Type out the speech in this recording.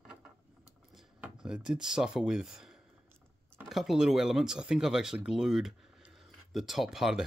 So it did suffer with a couple of little elements. I think I've actually glued the top part of the